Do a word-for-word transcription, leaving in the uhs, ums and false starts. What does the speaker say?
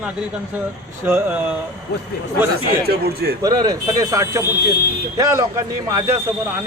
नागरिकांचं श- अं, वस्ती आहे. बरोबर आहे, सगळे साठच्या पुढचे. त्या लोकांनी माझ्यासमोर अनेक.